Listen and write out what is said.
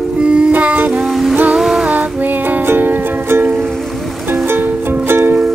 And I don't know what we're.